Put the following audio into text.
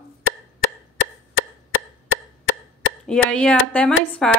E aí é até mais fácil.